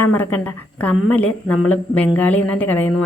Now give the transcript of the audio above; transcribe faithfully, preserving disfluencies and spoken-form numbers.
മറക്കണ്ട. കമ്മൽ നമ്മൾ ബംഗാളി അണ്ണന്റെ കടയിൽ നിന്ന്.